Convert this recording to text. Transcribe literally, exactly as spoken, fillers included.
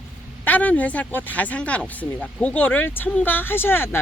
다른 회사 거 다 상관없습니다. 그거를 첨가하셔야 한다.